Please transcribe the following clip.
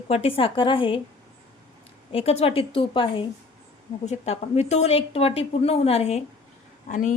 एक वाटी साखर आहे, एकच वाटी तूप आहे. बघू शकता आपण, वितळून एक वाटी पूर्ण होणार आहे. आणि.